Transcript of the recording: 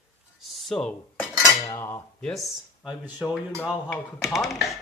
So, yes, I will show you now how to punch.